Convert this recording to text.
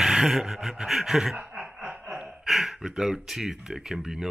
Without teeth, there can be no